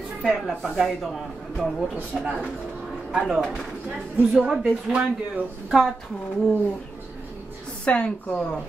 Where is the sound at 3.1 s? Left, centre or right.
Centre.